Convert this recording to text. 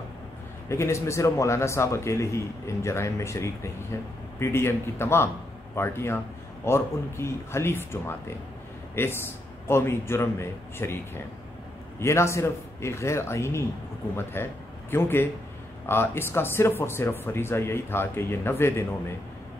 लेकिन इसमें सिर्फ मौलाना साहब अकेले ही इन जराइम में शरीक नहीं हैं। PDM की तमाम पार्टियां और उनकी हलीफ जमातें इस कौमी जुर्म में शरीक हैं। ये ना सिर्फ एक गैर आइनी हुकूमत है, क्योंकि इसका सिर्फ़ और सिर्फ फरीज़ा यही था कि ये 90 दिनों में।